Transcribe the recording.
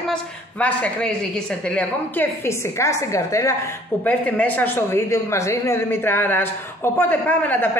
Μας, vasiacrazykitchen.com και φυσικά στην καρτέλα που πέφτει μέσα στο βίντεο που μας δείχνει ο Δημητράρας. Οπότε πάμε να τα